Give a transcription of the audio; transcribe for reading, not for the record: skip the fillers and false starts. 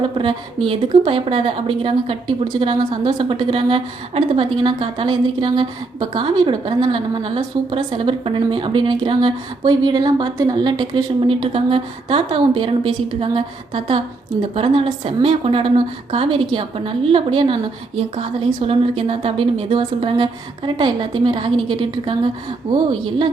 கவலைப்படுற, நீ எதுக்கும் பயப்படாத அப்படிங்கிறாங்க. கட்டி பிடிச்சிக்கிறாங்க, சந்தோஷப்பட்டுக்கிறாங்க. அடுத்து பார்த்தீங்கன்னா காத்தால எந்திரிக்கிறாங்க. இப்போ காவேரியோட பிறந்தநாளை நம்ம நல்லா சூப்பராக செலிப்ரேட் பண்ணணுமே அப்படின்னு நினைக்கிறாங்க. போய் வீடெல்லாம் பார்த்து நல்லா டெக்கரேஷன் பண்ணிட்டு இருக்காங்க. தாத்தாவும் பேரனும் பேசிக்கிட்டு இருக்காங்க. தாத்தா, இந்த பிறந்தநாளை செம்மையாக கொண்டாடணும் காவேரிக்கு, அப்போ நல்லபடியாக நான் என் காதலையும் சொல்லணும்னு இருக்கேன் தாத்தா அப்படின்னு மெதுவாக சொல்கிறாங்க. கரெக்டாக எல்லாத்தையுமே ராகினி கேட்டுட்டு இருக்காங்க. ஓ, எல்லாம்.